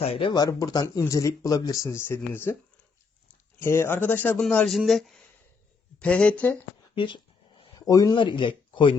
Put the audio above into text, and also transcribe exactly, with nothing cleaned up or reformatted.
Var. Buradan inceleyip bulabilirsiniz istediğinizi. Ee, arkadaşlar bunun haricinde P H T bir oyunlar ile coin.